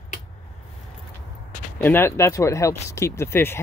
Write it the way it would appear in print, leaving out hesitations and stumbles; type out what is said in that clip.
And that's what helps keep the fish